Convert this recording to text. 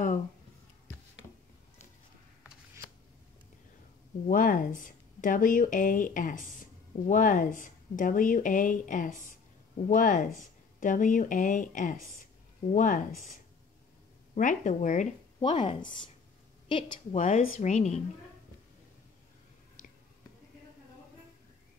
Was, W-A-S, was, W-A-S, was, W-A-S, was. Write the word was. It was raining.